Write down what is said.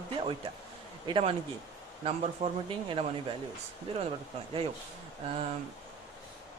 দিয়ে ওইটা। এটা মানে কি? নাম্বার ফরম্যাটিং, এটা মানে ভ্যালুস, দুইটার মধ্যে পার্থক্য নাই। যাই হোক।